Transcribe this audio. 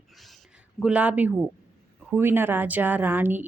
ಗುಲಾಬಿ ಹೂ, ಹೂವಿನ ರಾಜ ರಾಣಿ.